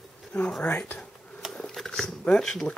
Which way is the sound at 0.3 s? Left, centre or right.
Left.